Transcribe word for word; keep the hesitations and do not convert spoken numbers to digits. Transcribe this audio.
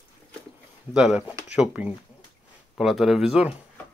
De alea, shopping pe la televizor.